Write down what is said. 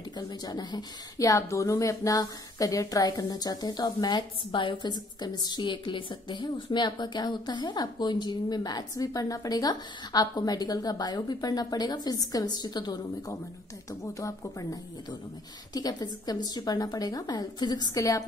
Medical में जाना है, या आप दोनों में अपना करियर ट्राई करना चाहते हैं, तो आप maths, biophysics, chemistry एक ले सकते हैं। उसमें आपका क्या होता है, आपको इंजीनियरिंग में मैथ्स भी पढ़ना पड़ेगा, आपको मेडिकल का बायो भी पढ़ना पड़ेगा, फिजिक्स केमिस्ट्री तो दोनों में कॉमन होता है, तो वो तो आपको पढ़ना ही है दोनों में, ठीक है। फिजिक्स केमिस्ट्री पढ़ना पड़ेगा। फिजिक्स के लिए आप